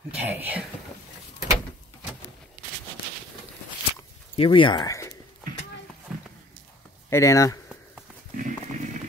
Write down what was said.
Okay. Here we are. Hey, Dana.